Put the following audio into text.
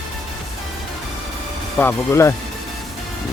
Pa, w ogóle.